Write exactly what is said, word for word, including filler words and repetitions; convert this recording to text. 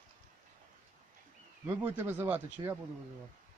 Ви будете визивати, чи я буду визивати?